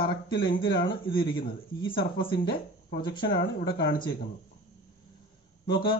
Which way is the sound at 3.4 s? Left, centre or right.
Left.